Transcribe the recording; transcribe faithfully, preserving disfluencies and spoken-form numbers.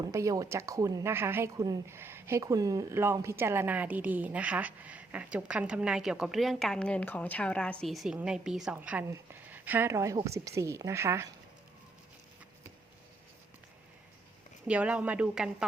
ประโยชน์จากคุณนะคะ ให้คุณให้คุณลองพิจารณาดีๆนะคะ จบคำทำนายเกี่ยวกับเรื่องการเงินของชาวราศีสิงห์ในปี สองพัน ห้าร้อยหกสิบสี่ นะคะ เดี๋ยวเรามาดูกันต่อ